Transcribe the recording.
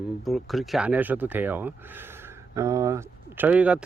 그렇게 안 하셔도 돼요. 저희 같은